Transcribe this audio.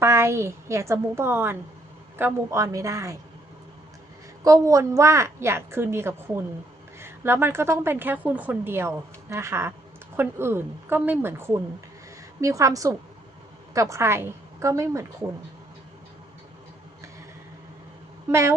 ไปอยากจะ move on ก็ move on ไม่ได้ ก็วนว่าอยากคืนดีกับคุณ แล้วมันก็ต้องเป็นแค่คุณคนเดียวนะคะคนอื่นก็ไม่เหมือนคุณ มีความสุขกับใครก็ไม่เหมือนคุณ แม้